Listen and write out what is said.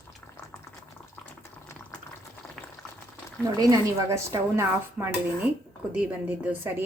ನೋಡಿ, ನಾನು ಇವಾಗ ಸ್ಟವ್ನ ಆಫ್ ಮಾಡಿದ್ದೀನಿ. ಕುದಿ ಬಂದಿದ್ದು ಸರಿ.